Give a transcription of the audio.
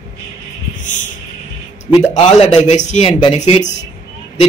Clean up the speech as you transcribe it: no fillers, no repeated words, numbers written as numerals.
With all the diversity and benefits, they